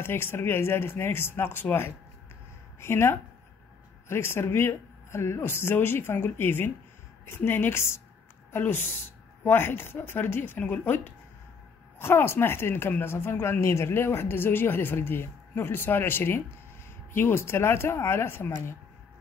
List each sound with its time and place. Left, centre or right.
0.0 s a woman's voice: left